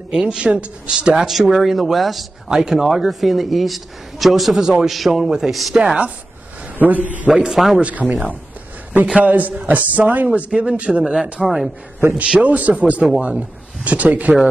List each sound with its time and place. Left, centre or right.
0.1 s speech: centre
1.2 s a man's voice: centre
2.5 s a man's voice: centre
4.6 s a man's voice: centre
4.8 s a man's voice: centre
6.8 s a man's voice: right
7.3 s a man's voice: centre
7.8 s speech: right
11.4 s a man's voice: centre
12.4 s a man's voice: right